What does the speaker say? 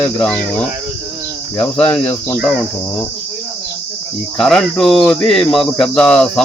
గ్రామం వ్యవసాయం చేసుకుంటూ ఉంటాము. ఈ కరెంటుది మాకు పెద్ద.